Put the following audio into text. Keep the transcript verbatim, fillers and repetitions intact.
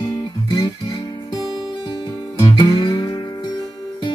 (no speech)